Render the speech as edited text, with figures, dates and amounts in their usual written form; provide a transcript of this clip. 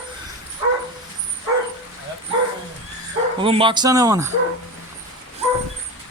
Oğlum baksana bana.